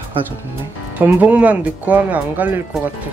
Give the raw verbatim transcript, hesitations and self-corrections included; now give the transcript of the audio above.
작아졌네. 전복만 넣고 하면 안 갈릴 것 같아.